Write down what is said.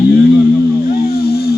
నియోజకవర్గంలో.